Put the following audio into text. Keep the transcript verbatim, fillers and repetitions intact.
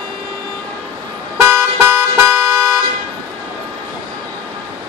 (no speech)